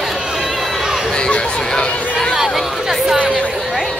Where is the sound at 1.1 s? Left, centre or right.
Left.